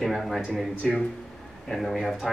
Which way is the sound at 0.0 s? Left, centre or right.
Centre.